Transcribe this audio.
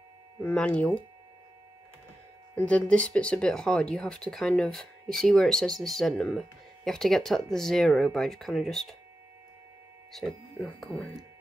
Manual. And then this bit's a bit hard. You have to kind of, you see where it says this Z number? You have to get to the zero by kind of just, so, no, come on.